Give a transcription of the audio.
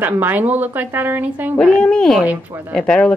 That mine will look like that or anything. What do you mean? We'll aim for that. It better look.